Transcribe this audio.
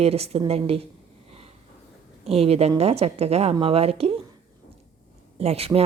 తీరుస్తుందండి. ఈ విధంగా చక్కగా అమ్మవారికి లక్ష్మీ.